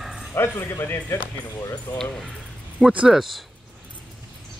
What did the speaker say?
I just want to get my damn jet ski in the water. That's all I want to do. What's this?